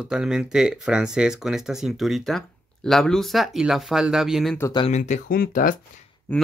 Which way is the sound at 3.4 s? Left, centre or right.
Centre.